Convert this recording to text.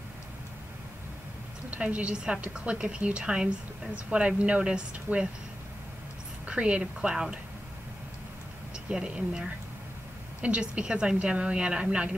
Sometimes you just have to click a few times, is what I've noticed with Creative Cloud, to get it in there. And just because I'm demoing it, I'm not going to